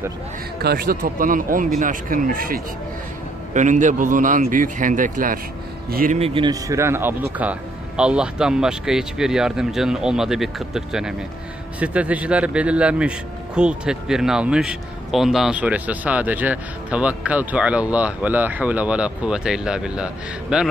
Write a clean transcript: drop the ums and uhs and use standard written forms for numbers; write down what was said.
Karşıda toplanan 10.000 aşkın müşrik, önünde bulunan büyük hendekler, 20 günü süren abluka, Allah'tan başka hiçbir yardımcının olmadığı bir kıtlık dönemi. Stratejiler belirlenmiş, kul tedbirini almış, ondan sonrası sadece tevekkeltu alallah ve la havle ve la kuvvete illa billah. Ben